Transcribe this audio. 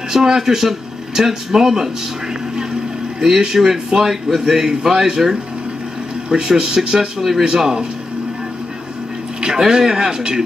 So after some tense moments, the issue in flight with the visor, which was successfully resolved. There you have it.